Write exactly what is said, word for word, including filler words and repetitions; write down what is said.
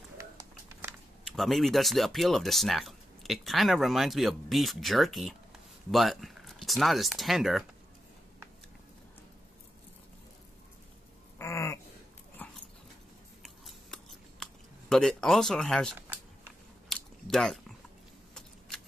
But maybe that's the appeal of the snack. It kind of reminds me of beef jerky, but it's not as tender. But it also has that.